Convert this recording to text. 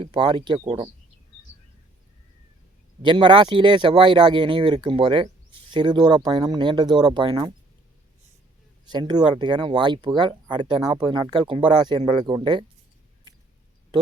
பாதிக்கக்கூடும். ஜென்ம ராசியிலே செவ்வாய் ராகு இணைவு இருக்கும்போது சிறு தூர பயணம், நீண்ட தூர பயணம் சென்று வரதுக்கான வாய்ப்புகள் அடுத்த 40 நாட்கள் கும்பராசி என்பதற்கு உண்டு.